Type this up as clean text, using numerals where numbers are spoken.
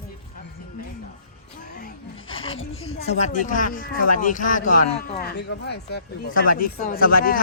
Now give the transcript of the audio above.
สวัสดีค่ะ สวัสดีค่ะก่อน สวัสดี สวัสดีค่ะ.